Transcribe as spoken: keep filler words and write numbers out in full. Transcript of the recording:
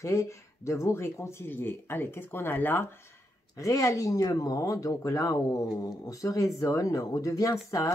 De vous réconcilier. Allez, qu'est-ce qu'on a là? Réalignement. Donc là, on, on se raisonne, on devient sage.